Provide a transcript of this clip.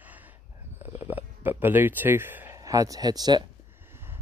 Bluetooth headset.